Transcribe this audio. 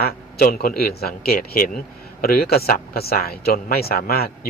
จนคนอื่นสังเกตเห็น หรือกระสับกระส่ายจนไม่สามารถ